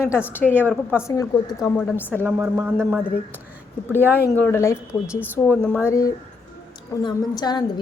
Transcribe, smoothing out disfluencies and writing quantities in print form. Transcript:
Dust ஏரியாவாக இருக்கும், பசங்களுக்கு ஒத்துக்காமல் உடம்பு சரியில்லாமல் வருமா, அந்த மாதிரி இப்படியா எங்களோட லைஃப் போச்சு. ஸோ இந்த மாதிரி ஒன்று அமைஞ்சா அந்த.